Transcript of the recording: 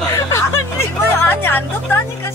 아니, 안 덥다니까.